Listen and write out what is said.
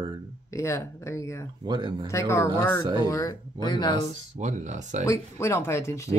Yeah, there you go. What in the hell Take our word for it. Who knows? What did I say? We don't pay attention to you.